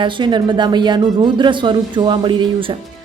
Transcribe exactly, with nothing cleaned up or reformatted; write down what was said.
છે. નર્મદા મૈયાનું રૌદ્ર સ્વરૂપ જોવા મળી રહ્યું છે.